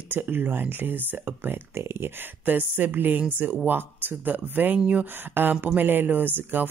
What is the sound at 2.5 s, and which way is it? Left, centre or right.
Speech, right.